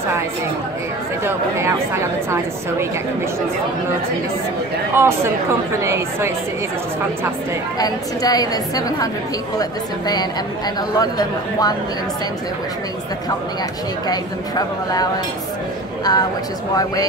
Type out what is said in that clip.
Advertising. They don't pay outside advertisers, so we get commissions for promoting this awesome company. So it's just fantastic. And today there's 700 people at this event, and a lot of them won the incentive, which means the company actually gave them travel allowance, which is why we're